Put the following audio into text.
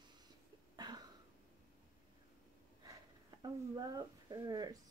I love her.